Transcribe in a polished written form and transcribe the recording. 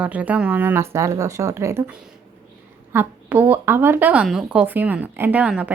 Order ചെയ്തു, അമ്മ masala dosa order ചെയ്തു. അപ്പോൾ അവരുടെ വന്നു, കോഫിയും വന്നു. എന്റെ വന്നപ്പോൾ.